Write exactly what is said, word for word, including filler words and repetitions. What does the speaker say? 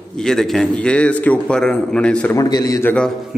ये देखें, ये इसके ऊपर उन्होंने सर्वेंट के लिए जगह।